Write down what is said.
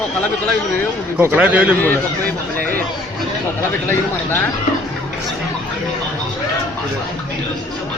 खोकला बिकला येईल रे. खोकला येईल लिंबूला. खोकला बिकला येईल मर्दा.